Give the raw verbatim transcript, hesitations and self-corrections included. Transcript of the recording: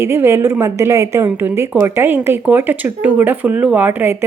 ఇది వేలూరు మధ్యలో అయితే ఉంటుంది కోట. ఇంకా ఈ కోట చుట్టూ కూడా ఫుల్ వాటర్ అయితే.